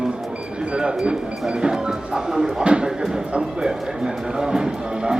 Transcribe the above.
Sir, அது தனியாக water tanker sir, சம்பு. இல்லை, இந்த இடம்.